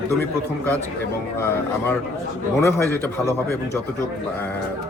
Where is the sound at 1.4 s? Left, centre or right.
Centre.